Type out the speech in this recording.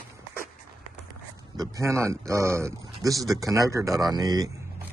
The pin, this is the connector that I need.